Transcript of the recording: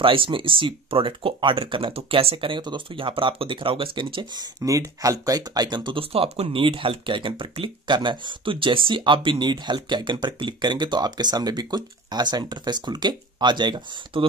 Price में इसी product को ऑर्डर करना है। तो कैसे करेंगे, तो दोस्तों यहाँ पर आपको दिख रहा होगा इसके नीचे नीड हेल्प का एक आइकन। तो दोस्तों आपको नीड हेल्प के आइकन पर क्लिक करना है। तो जैसे आप भी नीड हेल्प के आइकन पर क्लिक करेंगे तो आपके सामने भी कुछ ऐसा इंटरफेस खुल के आ जाएगा। तो